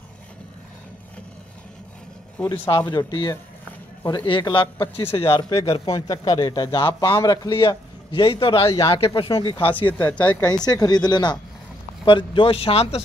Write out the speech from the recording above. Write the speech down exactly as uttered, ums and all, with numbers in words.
पूरी साफ झोटी है और एक लाख पच्चीस हज़ार रुपये घर पहुँच तक का रेट है। जहाँ पाँव रख लिया, यही तो यहाँ के पशुओं की खासियत है, चाहे कहीं से खरीद लेना, पर जो शांत।